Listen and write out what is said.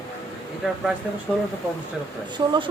এটার প্রাইস থাকবে 1650 টাকা প্রাইস। 1600।